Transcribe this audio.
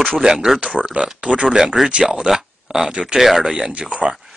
出两根腿的，多出两根脚的啊，就这样的研究块。